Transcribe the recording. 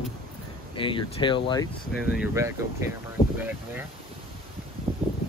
And your tail lights, and then your backup camera in the back there.